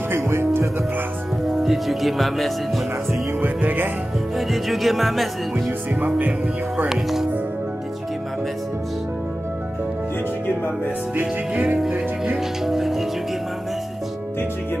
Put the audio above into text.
We went to the plaza. Did you get my message? When I see you at the game. Did you get my message? When you see my family and friends. Did you get my message? Did you get my message? Did you get it? Did you get it? Did you get my message? Did you get